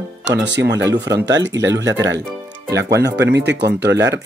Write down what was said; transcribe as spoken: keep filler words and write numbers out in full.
Conocimos la luz frontal y la luz lateral, la cual nos permite controlar.